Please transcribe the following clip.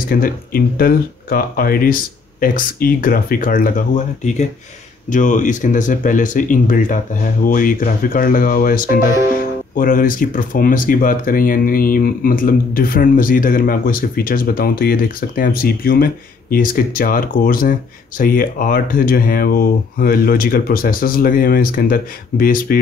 इसके अंदर इंटेल का iris XE graphic card लगा हुआ है, ठीक है, जो इसके अंदर से पहले से इनबिल्ट आता है, वो ये ग्राफिक कार्ड लगा हुआ है इसके अंदर। और अगर इसकी परफॉर्मेंस की बात करें, यानी मतलब डिफरेंट मज़ीद अगर मैं आपको इसके फ़ीचर्स बताऊं तो ये देख सकते हैं आप CPU में ये इसके 4 कोर्स हैं, सही है। 8 जो हैं वो लॉजिकल प्रोसेसर्स लगे हुए हैं इसके अंदर। Base speed.